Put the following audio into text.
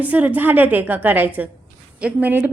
सुरू झालं ते करायचं. एक मिनिट.